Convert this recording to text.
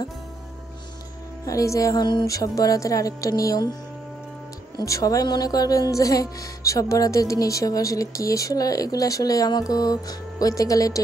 আর এই যে এখন শবে বরাতের আরেকটা নিয়ম, সবাই মনে করবেন যে শবে বরাতের দিন এইসব আসলে কি, আসলে এগুলো আসলে আমাকেও কইতে গেলে।